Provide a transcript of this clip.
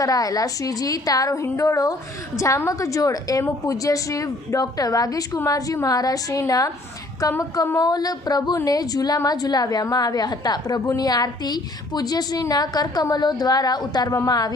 કરાયેલા શ્રીજી તારો હિંડોળો જામક જોડ એમ પૂજ્ય શ્રી ડૉક્ટર વાગીશ કુમારજી મહારાજશ્રીના કમકમોલ પ્રભુને ઝૂલામાં ઝુલાવવામાં આવ્યા હતા. પ્રભુની આરતી પૂજ્યશ્રીના કરકમલો દ્વારા ઉતારવામાં આવી.